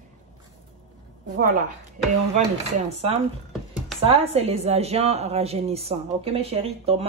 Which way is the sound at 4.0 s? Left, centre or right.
Centre.